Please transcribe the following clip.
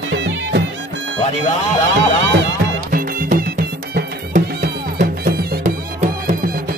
واہ جی واہ۔